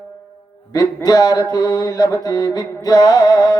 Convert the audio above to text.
विद्यार्थी लभते विद्या।